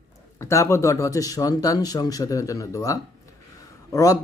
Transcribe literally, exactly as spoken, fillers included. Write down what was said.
তারপর দোয়াটা হচ্ছে সন্তান সংশোধনের জন্য দোয়া। রব।